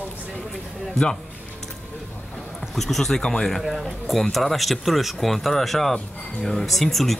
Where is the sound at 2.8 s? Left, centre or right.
Centre.